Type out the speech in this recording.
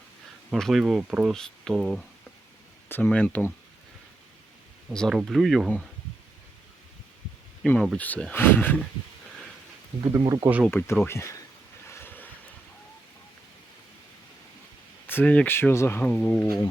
Можливо, просто цементом зароблю його. І, мабуть, все. Будемо рукожопить трохи. Це якщо загалом.